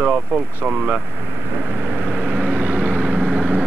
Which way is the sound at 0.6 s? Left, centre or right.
Centre.